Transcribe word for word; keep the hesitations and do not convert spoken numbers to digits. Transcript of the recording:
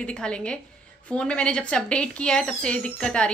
दिखा लेंगे। फ़ोन में मैंने जब से अपडेट किया है तब से ये दिक्कत आ रही।